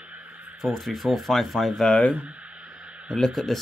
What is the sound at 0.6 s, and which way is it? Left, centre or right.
Speech, centre.